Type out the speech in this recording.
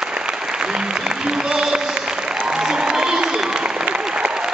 Ridiculous! It's amazing!